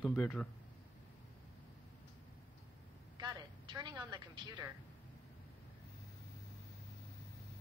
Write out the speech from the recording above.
Computer. Got it. Turning on the computer.